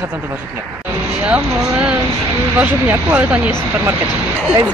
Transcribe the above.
Wracam do warzywniaka. Ja wolę w warzywniaku, ale to nie jest w supermarkecie.